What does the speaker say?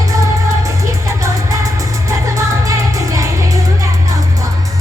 รวยรวยแต่คิดจะกดดันถ้าจะมองไงกันไงให้รู้กันต้องบอก